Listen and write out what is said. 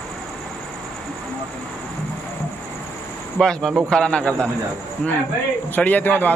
બસ બસ, બહુ ખારા ના કરતા. સળિયા ત્યાં.